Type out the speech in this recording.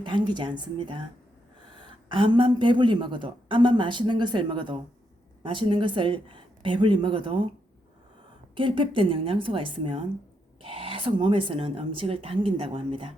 당기지 않습니다. 암만 배불리 먹어도, 암만 맛있는 것을 먹어도, 맛있는 것을 배불리 먹어도 결핍된 영양소가 있으면 계속 몸에서는 음식을 당긴다고 합니다.